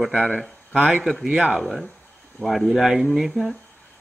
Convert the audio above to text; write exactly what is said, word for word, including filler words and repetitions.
අර කායික ක්‍රියාව වාඩි වෙලා ඉන්න එක.